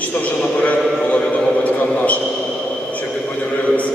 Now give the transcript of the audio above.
Та вже наперед була відома батькам нашим, що підбадьорилися.